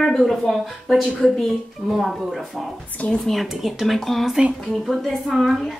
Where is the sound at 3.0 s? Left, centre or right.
Left.